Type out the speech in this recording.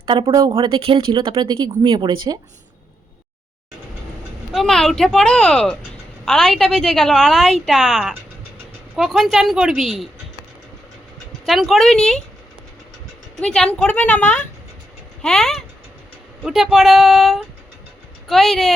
তারপরে ও ঘরেতে খেলছিল, তারপরে দেখি ঘুমিয়ে পড়েছে। ও মা, উঠে পড়ো, 2:30 বেজে গেল, 2:30। কখন চান করবি? চান করবি নি? তুমি চান করবে না মা? হ্যাঁ, উঠে পড়ো। কই রে?